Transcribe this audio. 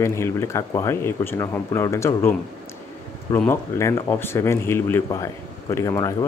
Hill বুলি কাক কোৱা হয়? এই কুৱেশ্যনৰ সম্পূৰ্ণ answer room. ৰোমক land of seven hill বুলি কোৱা হয়। গতিকে মনত ৰাখিব।